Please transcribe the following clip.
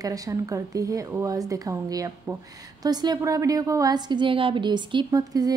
Decoration करती है वो आज दिखाऊंगी आपको। तो इसलिए पूरा वीडियो को वॉच कीजिएगा, वीडियो स्किप मत कीजिएगा।